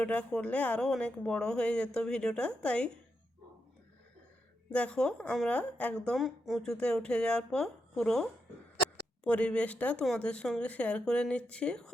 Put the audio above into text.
ভিডিওটা করলে আরও অনেক বড় হয়ে যেত ভিডিওটা। তাই দেখো আমরা একদম উঁচুতে উঠে যাওয়ার পর পুরো পরিবেশটা তোমাদের সঙ্গে শেয়ার করে নিচ্ছি।